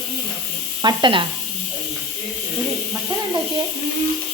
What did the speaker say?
മട്ടനാ? Mutton ഉണ്ടാക്കിയേ?